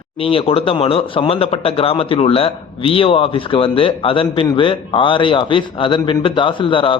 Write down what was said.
நீங்கள் கொடுத்த மனு சம்பந்தப்பட்ட கிராமத்தில் உள்ள விஓ ஆஃபீஸ்க்கு வந்து அதன் பின்பு ஆர்ஐ ஆஃபீஸ், அதன் பின்பு தாசில்தார்.